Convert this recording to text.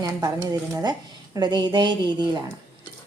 ഞാൻ പറഞ്ഞു തരുന്നത്. ഇതേ രീതിയിലാണ്.